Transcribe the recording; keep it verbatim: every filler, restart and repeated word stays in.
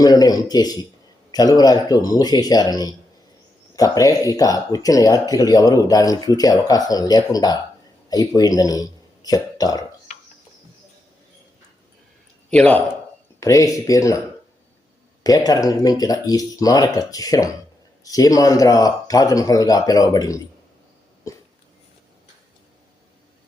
భూమిలోనే ఉంచేసి చలువరాతితో మూసేశారని, ఇక ప్రే ఇక వచ్చిన యాత్రికులు ఎవరూ దానిని చూసే అవకాశం లేకుండా అయిపోయిందని చెప్తారు. ఇలా ప్రేయసి పేరున పీటర్ నిర్మించిన ఈ స్మారక శిఖరం సీమాంధ్ర తాజ్మహల్గా పిలువబడింది.